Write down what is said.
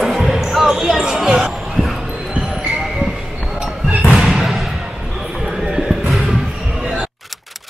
Oh, we only did.